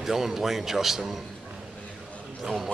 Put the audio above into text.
Dylan Blaine, Justin. Dylan.